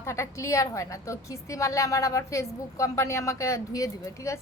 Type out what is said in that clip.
মাথাটা ক্লিয়ার হয় না। তো খিস্তি মারলে আমার আবার ফেসবুক কোম্পানি আমাকে ধুয়ে দিবে, ঠিক আছে?